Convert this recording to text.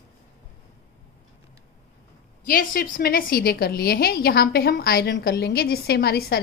ये स्ट्रिप्स मैंने सीधे कर लिए हैं। यहाँ पे हम आयरन कर लेंगे जिससे हमारी सारी